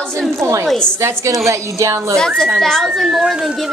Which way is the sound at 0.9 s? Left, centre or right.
Right.